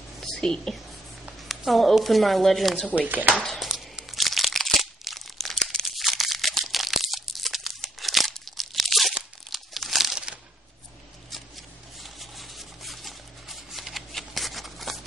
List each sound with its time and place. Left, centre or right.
0.2 s a woman's voice: centre
2.9 s speech: right
3.5 s crunch: centre
9.5 s crumpling: centre
10.1 s a sound: centre
12.0 s a sound: centre